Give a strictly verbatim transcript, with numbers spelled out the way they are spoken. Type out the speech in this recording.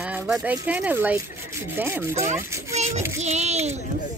Uh, but I kind of like them there. Play with games.